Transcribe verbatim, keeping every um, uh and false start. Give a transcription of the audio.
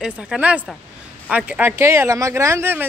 Esta canasta. Aqu- aquella, la más grande, me